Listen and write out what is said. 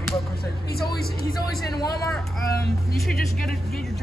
He's always in Walmart. You should just get your.